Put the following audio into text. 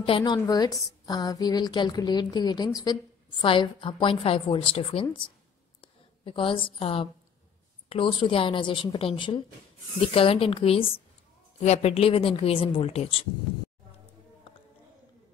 10 onwards, we will calculate the readings with 5.5 volts difference, because close to the ionization potential, the current increase rapidly with increase in voltage.